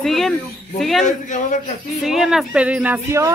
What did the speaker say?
Siguen las peregrinaciones.